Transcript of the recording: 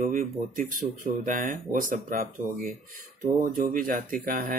भी भौतिक सुख सुविधाएं वो सब प्राप्त होगी। तो जो भी जातिका है।